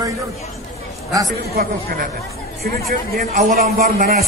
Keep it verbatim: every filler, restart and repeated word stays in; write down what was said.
Rasmiy upakovkalarda. Shuning uchun men avvalambor mana.